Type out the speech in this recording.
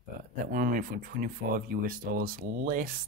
But that one went for 25 US dollars less.